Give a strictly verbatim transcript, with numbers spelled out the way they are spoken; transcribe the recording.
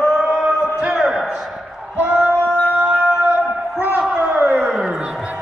Terence Bud Crawford.